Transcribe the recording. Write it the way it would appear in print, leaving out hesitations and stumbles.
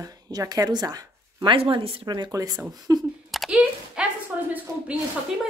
Já quero usar. Mais uma listra pra minha coleção. E essas foram as minhas comprinhas. Só tem mais